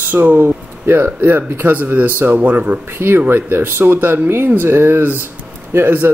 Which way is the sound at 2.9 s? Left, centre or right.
Right.